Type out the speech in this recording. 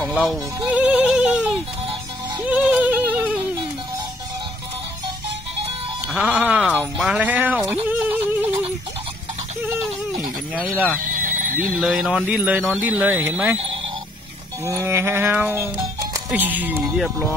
ของเรา อ้าวมาแล้ว เป็นไงล่ะ ดิ้นเลยนอนดิ้นเลยนอนดิ้นเลยเห็นไหม แงว เรียบร้อย